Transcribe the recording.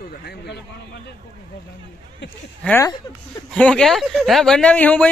હે હું કે હે બનાવી હું?